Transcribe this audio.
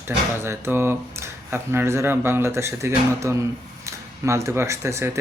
Time পাওয়া যায়। তো আপনারা যারা বাংলাদেশে থেকে নতুন মালদ্বীপ আসতে চাইতে।